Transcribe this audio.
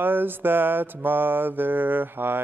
Was that mother high.